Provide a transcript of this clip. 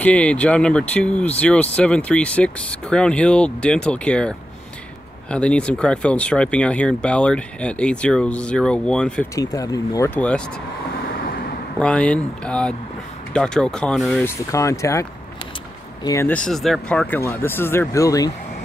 Okay, job number 20736, Crownhill Dental Care. They need some crack fill and striping out here in Ballard at 8001 15th Avenue Northwest. Ryan, Dr. O'Connor is the contact. And this is their parking lot. This is their building.